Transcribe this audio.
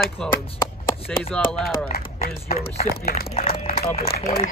Cyclones, Cesar Lara is your recipient of the